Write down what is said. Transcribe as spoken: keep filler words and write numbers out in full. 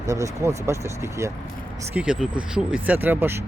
Де десь колонці, бачите, скільки я, скільки я тут кручу, і це треба ж.